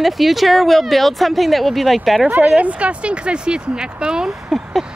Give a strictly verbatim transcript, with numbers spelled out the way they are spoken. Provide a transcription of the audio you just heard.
In the future, we'll build something that will be like better for them. Disgusting because I see its neck bone.